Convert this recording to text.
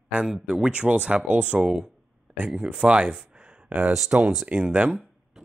And which rolls have also 5 stones in them.